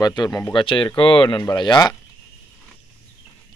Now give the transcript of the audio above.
Batur mah boga cairkeun baraya.